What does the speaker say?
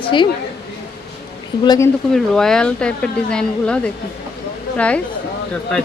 এগুলো কিন্তু খুবই রয়্যাল টাইপের ডিজাইনগুলো দেখুন। প্রাইস?